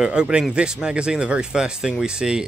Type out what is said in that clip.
Opening this magazine, the very first thing we see